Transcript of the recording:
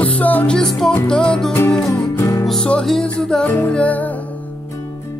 O sol despontando, o sorriso da mulher.